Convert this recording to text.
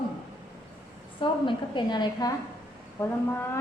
ส้มมันก็เป็นอะไรคะ ผลไม้